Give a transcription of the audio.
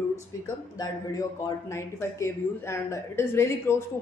Speaker. That video got 95k views and it is really close to